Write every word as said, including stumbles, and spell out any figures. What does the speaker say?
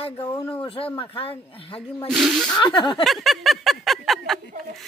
गौन उसो मखा हगी मगी।